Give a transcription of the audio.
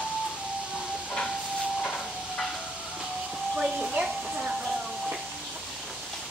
Voi.